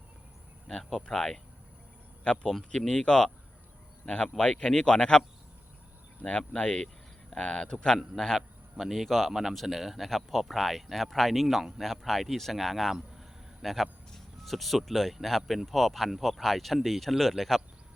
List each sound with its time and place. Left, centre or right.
0.7 s a man's voice: centre
6.5 s speech: centre
6.8 s a sound: centre
7.4 s a man's voice: centre
8.4 s speech: centre